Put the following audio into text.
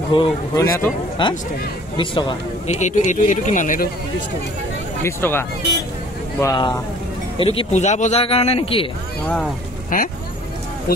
ঘূৰণীয়াটো হা 20 টকা। এইটো কিমান? এইটো 20 টকা। বা, এইটো কি পূজা বজাৰ কাৰণে নেকি? হা।